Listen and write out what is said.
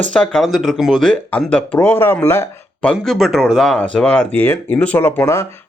கலந்துட்டு இருக்கும்போது அந்த ப்ரோக்ராமில் பங்கு பெற்றவர் தான் சிவகார்த்திகேயன். இன்னும் சொல்ல போனால்